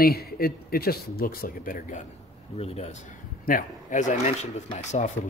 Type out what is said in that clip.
It just looks like a better gun. It really does. Now, as I mentioned with my soft little